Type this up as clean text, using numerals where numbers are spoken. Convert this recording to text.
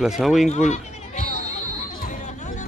Plaza Huincul.